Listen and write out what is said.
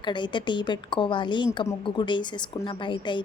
ఇక్కడైతే టీ పెట్టుకోవాలి. ఇంకా ముగ్గు కూడా వేసేసుకున్న బయట.